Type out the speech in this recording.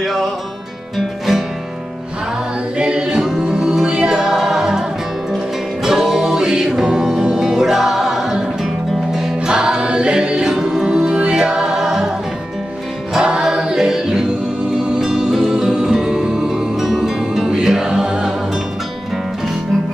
Halleluja, gå i holan. Halleluja, halleluja.